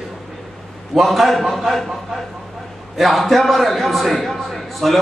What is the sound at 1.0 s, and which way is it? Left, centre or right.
Speech, centre.